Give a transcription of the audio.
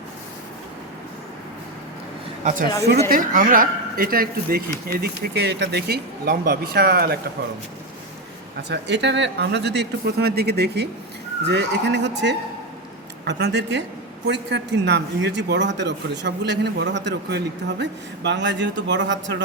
আচ্ছা, শুরুতে আমরা এটা একটু দেখি, এদিক থেকে এটা দেখি, লম্বা বিশাল একটা ফর্ম। আচ্ছা, এটারে আমরা যদি একটু প্রথমের দিকে দেখি যে এখানে হচ্ছে আপনাদেরকে পরীক্ষার্থীর নাম ইংরেজি বড় হাতের অক্ষরে, সবগুলো এখানে বড় হাতের অক্ষরে লিখতে হবে। বাংলায় যেহেতু বড় হাত ছোট।